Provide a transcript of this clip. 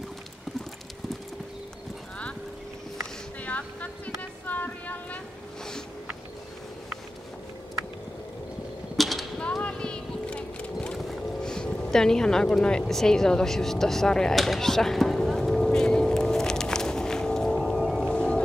Hyvä. Sitten jatkat sinne sarjalle. Vähän liikut sen Tää on ihanaa, kun noi seisoo tossa just tossa sarja edessä.